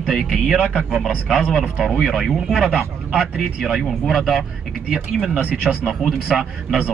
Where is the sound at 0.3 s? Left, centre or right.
Centre.